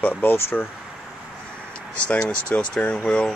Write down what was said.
Upholster, stainless steel steering wheel.